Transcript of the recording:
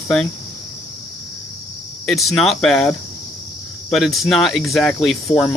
Thing. It's not bad, but it's not exactly 4